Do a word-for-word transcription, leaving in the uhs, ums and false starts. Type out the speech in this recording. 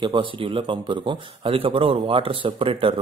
Capacity உள்ள pump இருக்கும். அதுக்கப்புறம் ஒரு வாட்டர் செப்பரேட்டர்.